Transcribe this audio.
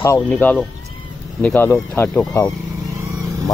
खाओ, निकालो निकालो, छांटो, खाओ।